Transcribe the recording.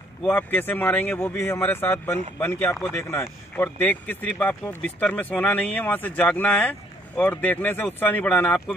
वो आप कैसे मारेंगे वो भी हमारे साथ बन के आपको देखना है। और देख के सिर्फ आपको बिस्तर में सोना नहीं है, वहाँ से जागना है और देखने से उत्साह नहीं बढ़ाना आपको।